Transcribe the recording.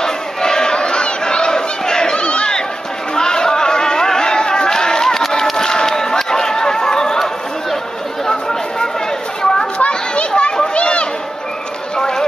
こっちこっち。